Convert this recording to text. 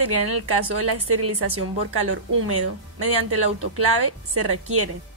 En el caso de la esterilización por calor húmedo, mediante el autoclave se requieren.